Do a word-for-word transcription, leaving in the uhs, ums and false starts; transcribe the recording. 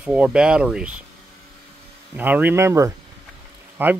Four batteries. Now remember, I've